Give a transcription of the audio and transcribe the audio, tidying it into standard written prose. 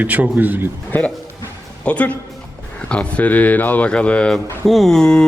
Çok üzgün. Hera otur. Aferin, al bakalım.